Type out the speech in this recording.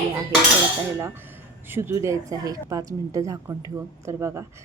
आहे. तर आता ह्याला शिजू द्यायचं आहे एक 5 मिनटं झाकण ठेवून. तर बघा.